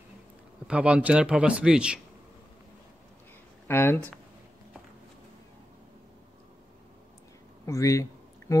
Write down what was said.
We power on general power switch and we move.